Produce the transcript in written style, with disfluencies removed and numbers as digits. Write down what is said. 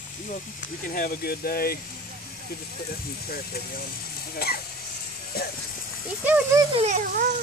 You're welcome. You can have a good day. You just put that in the trash there, Okay. You're still using it.